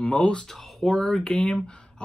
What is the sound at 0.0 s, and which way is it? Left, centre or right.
Speech, left.